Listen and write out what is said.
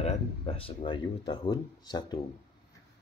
Bahasa Melayu tahun 1.